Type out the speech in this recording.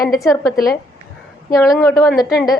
എന്റെ ചെറുപ്പത്തിൽ ഞങ്ങളിങ്ങോട്ട് വന്നിട്ടുണ്ട്.